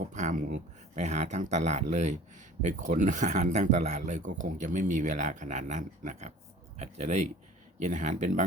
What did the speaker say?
บห้าหมู่ไปหาทั้งตลาดเลย ไปขนอาหารทั้งตลาดเลยก็คงจะไม่มีเวลาขนาดนั้นนะครับ อาจจะได้กินอาหารเป็นบาง